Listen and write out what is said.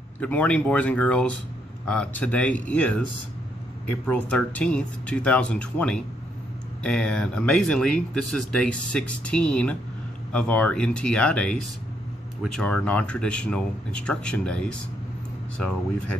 Good morning, boys and girls. Today is April 13th, 2020, and amazingly, this is day 16 of our NTI days, which are non-traditional instruction days. So we've had